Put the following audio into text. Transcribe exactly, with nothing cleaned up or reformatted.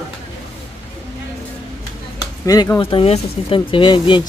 Miren cómo están esos, sí están, se ven bien.